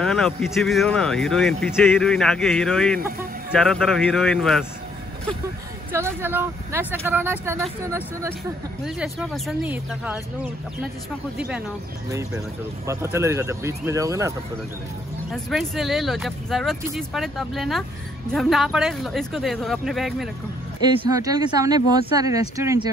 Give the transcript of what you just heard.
ना पीछे भी देखो ना, हीरोइन पीछे, हीरोइन आगे, हीरोइन चारों तरफ हीरोइन बस। चलो चलो नाश्ता करो, नाश्ता नाश्ता नाश्ता नाश्ता। मुझे चश्मा पसंद नहीं है इतना खास, लो अपना चश्मा खुद ही पहनो। नहीं पहना, चलो पता चलेगा जब बीच में जाओगे ना तब पता चलेगा। हस्बैंड से ले लो, जब जरूरत की चीज़ पड़े तब लेना, जब ना पड़े इसको दे दो, अपने बैग में रखो। इस होटल के सामने बहुत सारे रेस्टोरेंट हैं।